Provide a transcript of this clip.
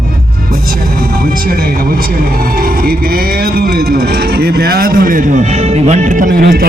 వచ్చాడైనా, వచ్చాడైనా, వచ్చాడైనా. ఏ భేదం లేదు, ఏ భేదం లేదు. నీ ఒంటరితనం ఈరోజు.